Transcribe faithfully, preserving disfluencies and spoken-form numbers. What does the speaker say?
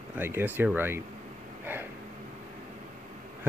I guess you're right.